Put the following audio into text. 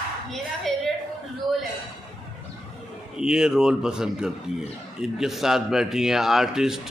मेरा favourite food role है। ये रोल पसंद करती हैं। इनके साथ बैठी हैं आर्टिस्ट।